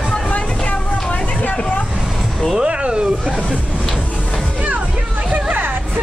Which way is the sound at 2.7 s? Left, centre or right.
Right.